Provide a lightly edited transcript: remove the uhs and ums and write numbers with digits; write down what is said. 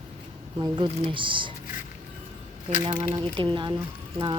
My goodness. Kailangan ng itim na ano, na.